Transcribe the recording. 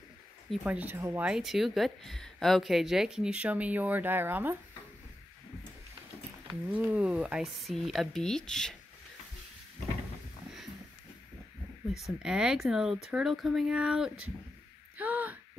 You pointed to Hawaii too. Good. Okay, Jay, can you show me your diorama? Ooh, I see a beach with some eggs and a little turtle coming out.